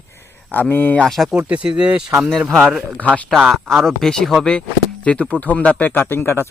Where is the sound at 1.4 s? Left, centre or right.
Right.